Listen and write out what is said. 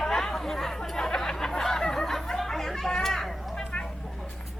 ยังป้า